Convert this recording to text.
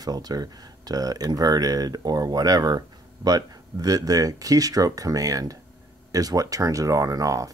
Filter to inverted or whatever. But the keystroke command is what turns it on and off.